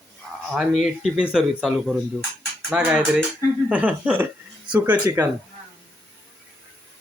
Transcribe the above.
आम्ही tiffin service चालू करून देऊ ना गायत्री? सुकं चिकन.